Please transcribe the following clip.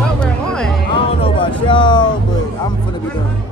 What we're on. I don't know about you all, but I'm finna be done.